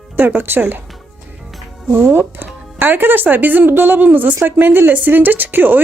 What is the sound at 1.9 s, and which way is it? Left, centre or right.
Speech, right.